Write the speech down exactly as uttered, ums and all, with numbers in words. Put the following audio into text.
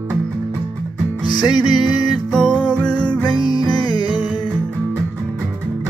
Save it for a rainy.